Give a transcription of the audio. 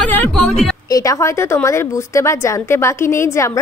এটা হয়তো তোমাদের বুঝতে বা জানতে বাকি নেই যে আমরা।